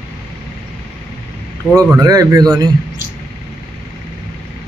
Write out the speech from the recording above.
थोड़ा बन रहा है बेदानी।